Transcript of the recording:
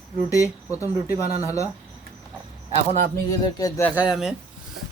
রুটি, প্রথম রুটি বানানো হলো। এখন আপনাদেরকে দেখাই আমি।